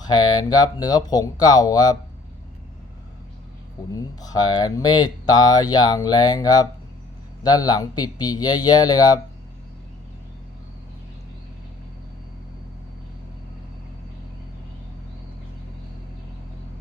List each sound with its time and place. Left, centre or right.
0.0 s speech: centre
3.9 s speech: centre